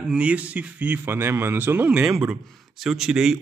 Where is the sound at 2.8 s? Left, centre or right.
Centre.